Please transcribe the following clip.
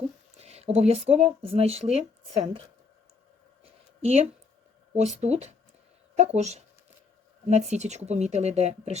Обов'язково знайшли центр. І ось тут також надсічечку помітили, де пришили.